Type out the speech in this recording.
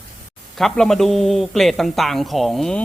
ครับเรามาดูเกรดต่างๆของ